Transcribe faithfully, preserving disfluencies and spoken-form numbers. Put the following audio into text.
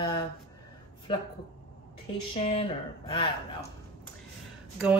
Uh, fluctuation, or I don't know. Going.